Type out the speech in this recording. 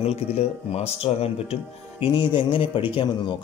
നിങ്ങൾക്കിതിൽ മാസ്റ്ററാകാൻ പറ്റും. ഇനി ഇതെങ്ങനെ പഠിക്കാമെന്ന് നോക്കാം.